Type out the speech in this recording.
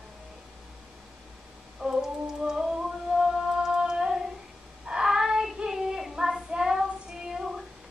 Oh, Lord, I give myself to you.